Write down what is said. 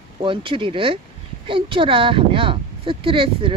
원추리를 펜초라 하며 스트레스를